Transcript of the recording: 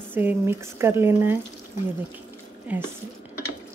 से मिक्स कर लेना है। ये देखिए ऐसे।